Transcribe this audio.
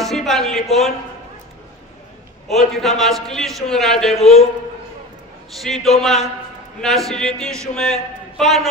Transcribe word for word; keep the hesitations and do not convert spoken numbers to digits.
Είπαν λοιπόν ότι θα μας κλείσουν ραντεβού σύντομα να συζητήσουμε πάνω.